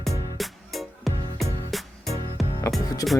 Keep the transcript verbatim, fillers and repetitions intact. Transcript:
앞으로 붙지.